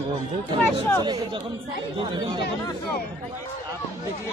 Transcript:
ছেলেকে যখন দেখবেন তখন আপনি দেখলে।